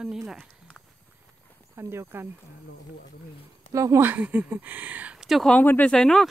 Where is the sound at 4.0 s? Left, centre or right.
Right.